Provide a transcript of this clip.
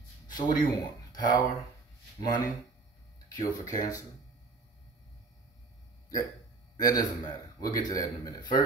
So what do you want? Power? Money? Cure for cancer? That doesn't matter. We'll get to that in a minute. First,